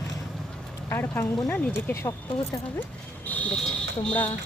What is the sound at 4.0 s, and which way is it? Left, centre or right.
Speech, centre.